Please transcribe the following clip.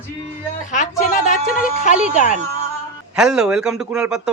খাচ্ছে না দাচ্ছে না, খালি গান। Hello, welcome to Kunal Patra.